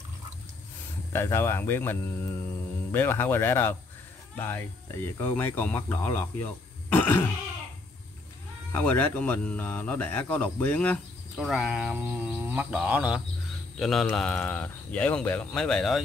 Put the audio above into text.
Tại sao bạn biết mình biết là HPR đâu? Đây, tại vì có mấy con mắt đỏ lọt vô. HPR của mình nó đẻ có đột biến á, có ra mắt đỏ nữa, cho nên là dễ phân biệt. Mấy bài đó.